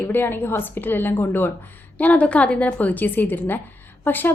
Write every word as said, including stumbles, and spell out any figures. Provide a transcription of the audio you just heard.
ഇവിടെയാണെങ്കിൽ ഹോസ്പിറ്റലെല്ലാം കൊണ്ടുപോകണം. ഞാനതൊക്കെ ആദ്യം തന്നെ പർച്ചേസ് ചെയ്തിരുന്നത്. പക്ഷേ.